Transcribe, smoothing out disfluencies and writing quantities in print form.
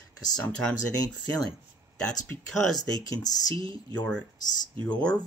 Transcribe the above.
Because sometimes it ain't filling. That's because they can see your